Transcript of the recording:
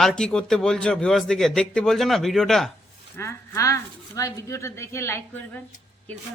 আর কি করতে বলছো ভিউয়ার্স দিকে? দেখতে বলছো না ভিডিওটা? হ্যাঁ হ্যাঁ, সবাই ভিডিওটা দেখে লাইক করবেন, কিরকম।